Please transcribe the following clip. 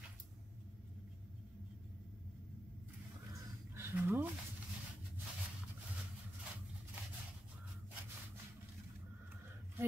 Zo.